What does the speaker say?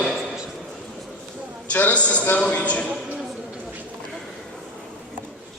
Через систему Вічі.